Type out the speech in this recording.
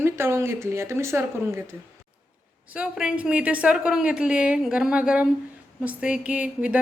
मी तळून घेतली. आता मी सर्व करून घेते. सो फ्रेंड्स, मी इथे सर्व करून घेतली आहे गरमागरम मस्त की.